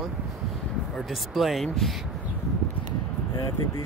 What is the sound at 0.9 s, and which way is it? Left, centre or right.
Speech, centre.